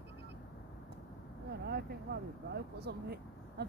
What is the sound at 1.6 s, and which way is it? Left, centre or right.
Speech, right.